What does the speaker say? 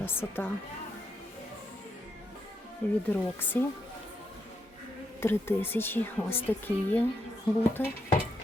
Красота. Від Roxy. 3000. Ось такі є лути.